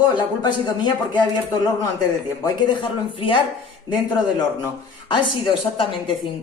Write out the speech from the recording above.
La culpa ha sido mía porque he abierto el horno antes de tiempo. Hay que dejarlo enfriar dentro del horno. Han sido exactamente